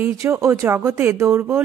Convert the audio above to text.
ও জগতে।